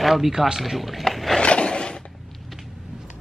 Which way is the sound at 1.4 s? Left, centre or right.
Left.